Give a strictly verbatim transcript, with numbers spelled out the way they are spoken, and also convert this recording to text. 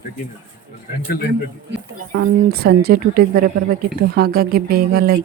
ನಾನು ಸಂಜೆ ಡ್ಯೂಟಿಗೆ ಬೇರೆ ಬರಬೇಕಿತ್ತು, ಹಾಗಾಗಿ ಬೇಗ.